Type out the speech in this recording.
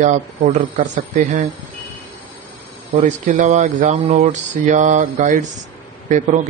आप ऑर्डर कर सकते हैं। और इसके अलावा एग्ज़ाम नोट्स या गाइड्स पेपरों।